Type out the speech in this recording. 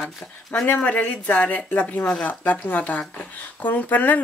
Ma andiamo a realizzare la prima tag con un pennello.